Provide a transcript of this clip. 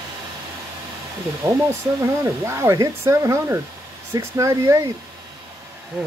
Look at almost 700. Wow, it hit 700. 698. All